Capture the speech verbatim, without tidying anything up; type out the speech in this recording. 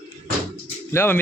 લ્યો.